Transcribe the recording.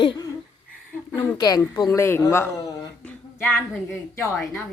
หนุ่มแก่งโปงเลงบ่ จานเพิ่นก็จ่อยเนาะ